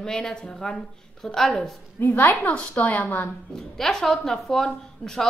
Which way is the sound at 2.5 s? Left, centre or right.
Left.